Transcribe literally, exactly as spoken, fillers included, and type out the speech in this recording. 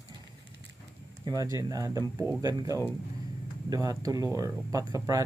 Imagine, uh, dampuogan ka og duha, tulo or upat ka product.